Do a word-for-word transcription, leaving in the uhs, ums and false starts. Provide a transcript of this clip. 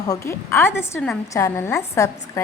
ಹೋಗಿ. ಆದಷ್ಟು ನಮ್ಮ ಚಾನಲ್ನ ಸಬ್ಸ್ಕ್ರೈಬ್.